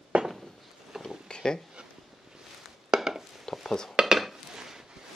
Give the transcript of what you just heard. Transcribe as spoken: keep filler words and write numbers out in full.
이렇게 덮어서.